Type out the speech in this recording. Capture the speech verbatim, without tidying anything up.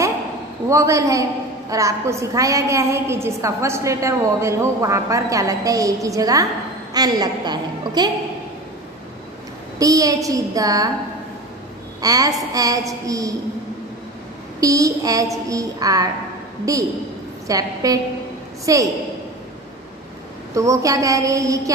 Vowel है और आपको सिखाया गया है कि जिसका first letter vowel हो वहां पर क्या लगता है, ए की जगह एन लगता है। Okay, T H E the, S H E P H E R D shepherd say. तो वो क्या कह रही है, ये क्या?